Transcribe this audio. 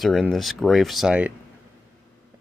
Are in this grave site.